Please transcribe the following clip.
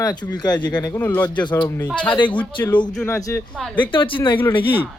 চুলকায় যেখানে কোনো লজ্জা শরম নেই, ছাদে ঘুরছে, লোকজন আছে, দেখতে পাচ্ছিস না এগুলো নাকি?